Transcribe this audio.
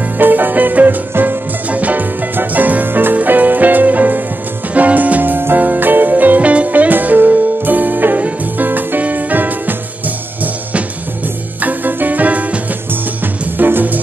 (no speech)